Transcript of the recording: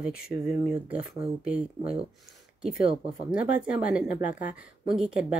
Avèk cheve m yo, grèf mwen yo, perik mwen yo, ki fè yo pran fòm. Nan pati anba nèt nan plaka, mwen gen kèk bagay.